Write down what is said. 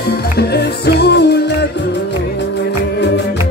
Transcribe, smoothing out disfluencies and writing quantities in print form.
Es un ladrón.